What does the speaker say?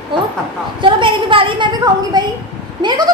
चलो मेरी भी बारी, मैं भी खाऊंगी भाई। मेरे को तो।